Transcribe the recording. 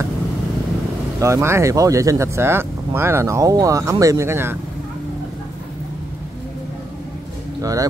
Rồi máy thì phố vệ sinh sạch sẽ, máy là nổ ấm êm nha cả nhà. Rồi để.